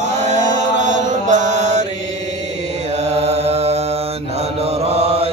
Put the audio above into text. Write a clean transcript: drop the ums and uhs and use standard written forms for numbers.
Khairul bariyah.